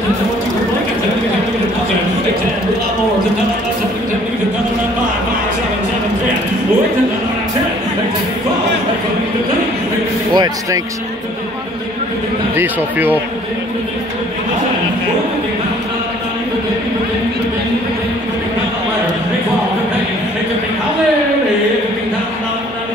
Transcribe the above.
Boy, it stinks. Diesel fuel.